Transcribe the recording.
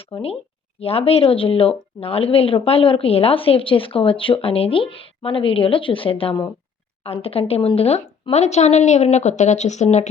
కొని 50 రోజుల్లో 4000 రూపాయల వరకు ఎలా సేవ్ చేసుకోవచ్చు అనేది మన వీడియోలో చూసేద్దాము. అంతకంటే ముందుగా మన ఛానల్ని ఎవరైనా కొత్తగా చూస్తున్నట్లు.